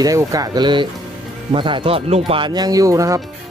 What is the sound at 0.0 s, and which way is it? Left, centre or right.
Speech, centre.